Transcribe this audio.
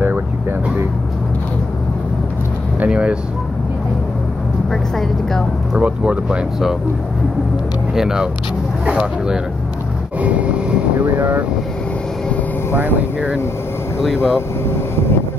There, which you can't see. Anyways, we're excited to go. We're about to board the plane, so in, out. Talk to you later. Here we are, finally here in Kalibo.